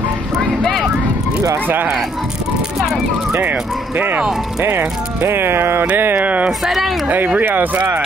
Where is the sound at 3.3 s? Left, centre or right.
Right.